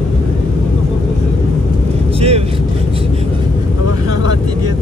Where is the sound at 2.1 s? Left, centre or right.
Right.